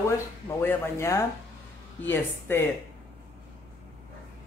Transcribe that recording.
Me voy a bañar y.